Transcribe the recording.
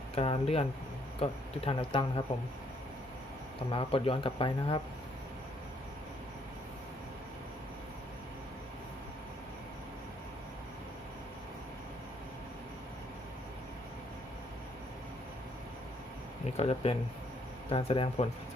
การเลื่อนก็ทิศทางแนวตั้งนะครับผม ต่อมาก็กดย้อนกลับไปนะครับ นี่ก็จะเป็นการแสดงผล